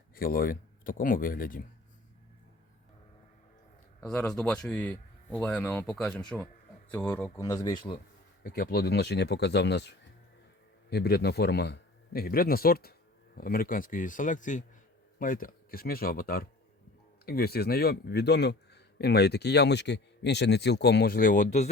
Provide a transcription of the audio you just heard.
Хеллоуін в такому вигляді. А зараз до вашої уваги ми вам покажемо, що цього року у нас вийшло, яке плодоношення показав наш гібридна форма, не гібридна сорт американської селекції. Маєте кишмиш аватар. Як ви всі знайомі, відомі, він має такі ямочки, він ще не цілком, можливо, дозрів.